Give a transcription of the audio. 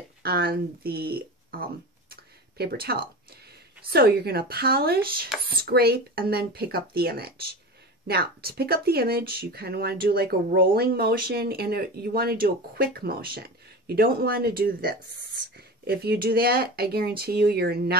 On the paper towel. So you're going to polish, scrape, and then pick up the image. Now, to pick up the image, you kind of want to do like a rolling motion, and you want to do a quick motion. You don't want to do this. If you do that, I guarantee you, you're not